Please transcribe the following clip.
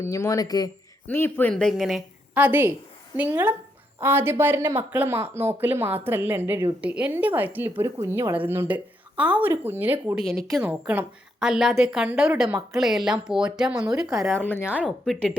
കുഞ്ഞുമോനൊക്കെ? നീ ഇപ്പോൾ എന്താ ഇങ്ങനെ? അതെ, നിങ്ങളെ ആദ്യ ഭാര്യന്റെ മക്കളെ നോക്കൽ മാത്രമല്ല എന്റെ ഡ്യൂട്ടി. എന്റെ വയറ്റിൽ ഇപ്പോൾ ഒരു കുഞ്ഞ് വളരുന്നുണ്ട്. ആ ഒരു കുഞ്ഞിനെ കൂടി എനിക്ക് നോക്കണം. അല്ലാതെ കണ്ടവരുടെ മക്കളെയെല്ലാം പോറ്റാമെന്നൊരു കരാറിൽ ഞാൻ ഒപ്പിട്ടിട്ട്.